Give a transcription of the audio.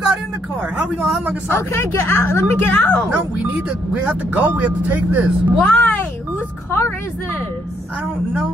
Got in the car. How am I going to stop? Okay, get out. Let me get out. No, we need to. We have to go. We have to take this. Why? Whose car is this? I don't know.